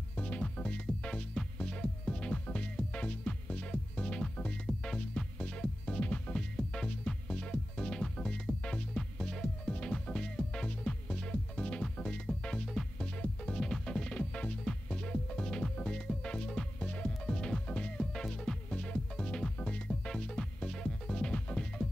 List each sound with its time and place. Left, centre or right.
0.1 s music: left
6.3 s music: centre